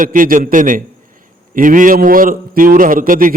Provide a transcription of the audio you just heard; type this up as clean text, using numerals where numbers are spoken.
जनतेने EVMवर तीव्र हरकती.